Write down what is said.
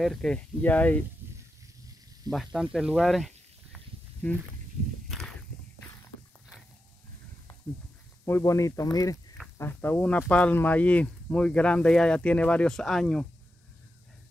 Ver que ya hay bastantes lugares. Muy bonito, mire, hasta una palma allí muy grande, ya tiene varios años.